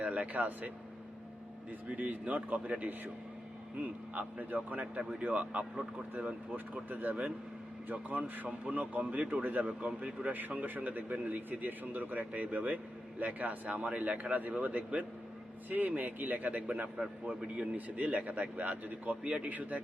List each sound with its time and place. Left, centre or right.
0.0 s speech: right
2.0 s speech: right
4.1 s speech: right